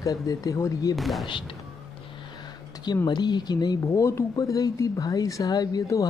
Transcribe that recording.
कर देते हैं और ये ब्लास्ट। तो ये मरी है कि नहीं? बहुत ऊपर गई थी भाई साहब, ये तो।